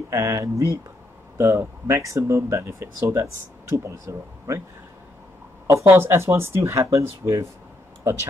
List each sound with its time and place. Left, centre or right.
0.1 s speech: right
5.7 s speech: right